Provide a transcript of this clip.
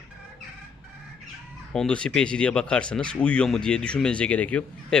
Honda Spacy diye bakarsanız uyuyor mu diye düşünmenize gerek yok.